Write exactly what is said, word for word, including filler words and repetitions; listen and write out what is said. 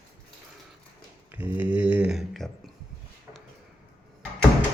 โอเคครับ